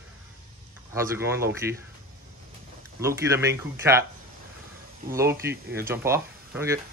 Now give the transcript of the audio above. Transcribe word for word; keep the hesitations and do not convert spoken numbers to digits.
How's it going, Loki? Loki the Maine Coon cat. Loki, you gonna jump off? Okay.